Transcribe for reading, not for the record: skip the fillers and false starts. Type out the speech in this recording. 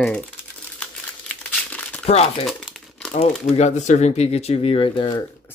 Profit. Oh, we got the Surfing Pikachu V right there.